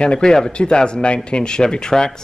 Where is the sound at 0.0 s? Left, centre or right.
Centre.